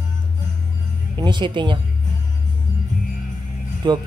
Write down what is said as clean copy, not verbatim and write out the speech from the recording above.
Ini CT-nya.